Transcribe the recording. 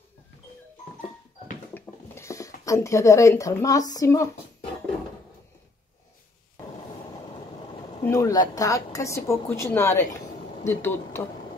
Antiaderente al massimo. Nulla attacca, si può cucinare di tutto.